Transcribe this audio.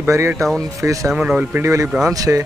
Bahria town phase 7 Rawalpindi वाली branch से।